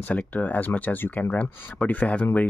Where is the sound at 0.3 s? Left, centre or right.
Left.